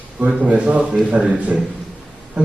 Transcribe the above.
그걸 통해서 데이터를 이렇게.